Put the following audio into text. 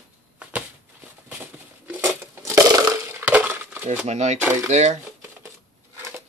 There's my nitrate there.